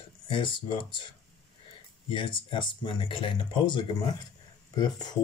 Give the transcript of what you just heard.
Es wird jetzt erstmal eine kleine Pause gemacht, bevor